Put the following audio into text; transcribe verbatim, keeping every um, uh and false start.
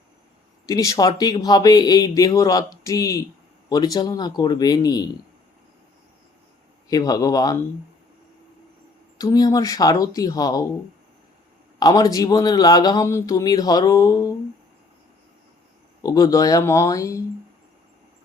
তিনি সঠিকভাবে এই দেহরথটি পরিচালনা করবেনই। হে ভগবান, তুমি আমার সারথি হও, আমার জীবনের লাগাম তুমি ধরো। ওগো দয়াময়।